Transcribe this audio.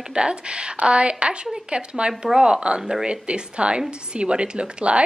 That. I actually kept my bra under it this time to see what it looked like.